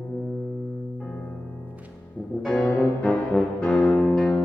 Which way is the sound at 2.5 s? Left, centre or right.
Left.